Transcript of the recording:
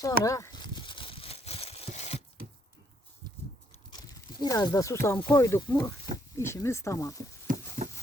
Sonra biraz da susam koyduk mu işimiz tamam.